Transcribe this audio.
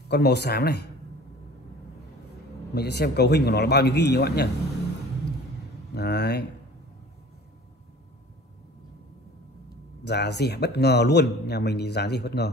Con màu xám này, mình sẽ xem cấu hình của nó là bao nhiêu ghi các bạn nhé. Đấy. Giá rẻ bất ngờ luôn, nhà mình thì giá rẻ bất ngờ.